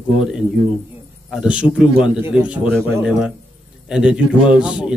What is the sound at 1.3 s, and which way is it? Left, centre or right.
A man's voice, centre.